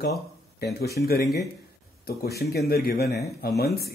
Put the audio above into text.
का 10th question करेंगे। तो क्वेश्चन के अंदर गिवन है Aman's